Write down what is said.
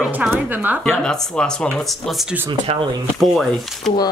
Tally them up. Yeah, that's the last one. Let's do some tallying. Boy.